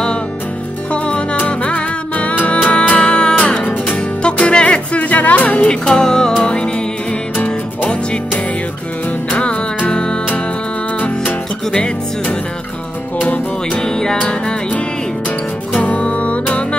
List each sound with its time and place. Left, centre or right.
0.9 s music: left
5.7 s music: centre
9.3 s music: left
11.7 s music: left
13.7 s music: centre
15.8 s music: left